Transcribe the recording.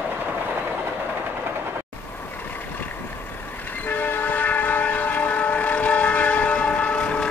(no speech)